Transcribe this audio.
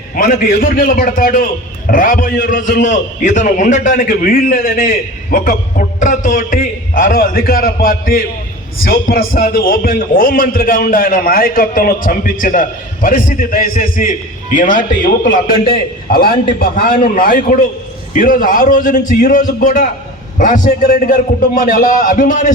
మనకు ఎదురు నిలబడతాడు, రాబోయే రోజుల్లో ఇతను ఉండటానికి వీల్లేదని ఒక కుట్రతోటి ఆరో అధికార పార్టీ శివప్రసాద్ హోంమంత్రిగా ఉండి ఆయన నాయకత్వంలో చంపించిన పరిస్థితి. దయచేసి ఈనాటి యువకులు అడ్డంటే అలాంటి మహాను నాయకుడు ఈరోజు ఆ రోజు నుంచి ఈ రోజు కూడా రాజశేఖర రెడ్డి గారి కుటుంబాన్ని ఎలా అభిమాని.